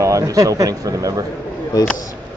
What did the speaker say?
I'm just opening for the member. Please.